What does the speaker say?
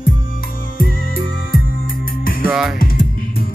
Rồi.